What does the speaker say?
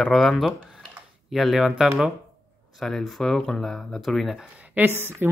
Rodando, y al levantarlo sale el fuego con la turbina. Es